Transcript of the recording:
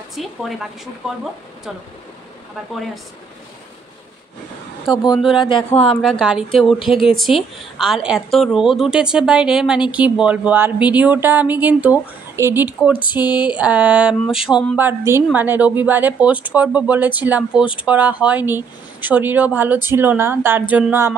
যাচ্ছি, পরে বাকি শ্যুট করব। চলো আবার পরে আসছি। তো বন্ধুরা দেখো, আমরা গাড়িতে উঠে গেছি, আর এত রোদ উঠেছে বাইরে, মানে কি বলবো। আর ভিডিওটা আমি কিন্তু এডিট করছি সোমবার দিন, মানে রবিবারে পোস্ট করব বলেছিলাম, পোস্ট করা হয়নি, শরীরও ভালো ছিল না, তার জন্য।